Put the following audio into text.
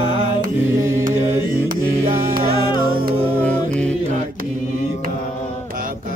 Aliyeingia rohoni hakika.